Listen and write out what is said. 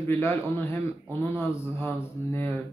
Bilal onu hem onun.